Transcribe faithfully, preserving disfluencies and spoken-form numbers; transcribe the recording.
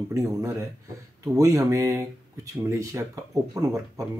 Company owner है, तो वही हमें कुछ मलेशिया का open work permit.